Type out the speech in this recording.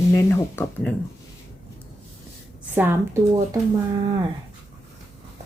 เน้น6กับ1 3ตัวต้องมา